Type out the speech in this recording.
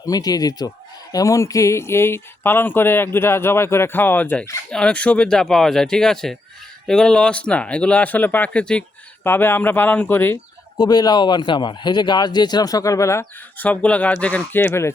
মিটিয়ে দিত। এমনকি এই পালন করে এক দুটা জবাই করে খাওয়া যায়, অনেক সুবিধা পাওয়া যায়, ঠিক আছে। এগুলো লস না, এগুলো আসলে প্রাকৃতিকভাবে আমরা পালন করি, খুবই লাভবান খামার। এই যে গাছ দিয়েছিলাম সকালবেলা, সবগুলো গাছ দেখেন খেয়ে ফেলেছে।